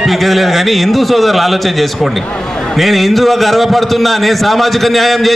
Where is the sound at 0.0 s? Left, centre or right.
Centre.